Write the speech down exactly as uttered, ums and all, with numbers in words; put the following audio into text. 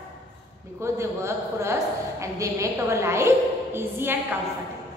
Because they work for us and they make our life easy and comfortable.